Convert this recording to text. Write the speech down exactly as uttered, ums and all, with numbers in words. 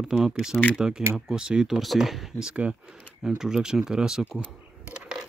करता हूँ आपके सामने ताकि आपको सही तौर से इसका इंट्रोडक्शन करा सकूँ।